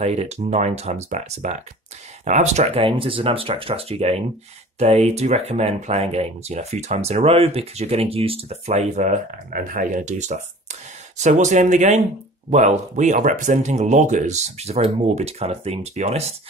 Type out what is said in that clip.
Played it 9 times back to back. Now, Abstract Games is an abstract strategy game. They do recommend playing games, a few times in a row because you're getting used to the flavour and how you're going to do stuff. So what's the name of the game? Well, we are representing loggers, which is a very morbid kind of theme, to be honest.